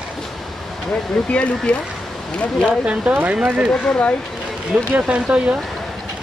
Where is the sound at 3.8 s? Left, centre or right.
Left.